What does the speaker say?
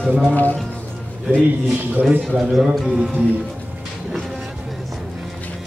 Salama yarigishije Abayisilamu, irababwira iti.